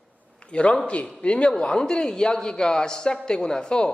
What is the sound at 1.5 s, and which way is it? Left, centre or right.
A woman's voice, centre.